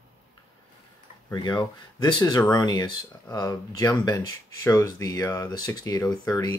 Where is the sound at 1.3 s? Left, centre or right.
Centre.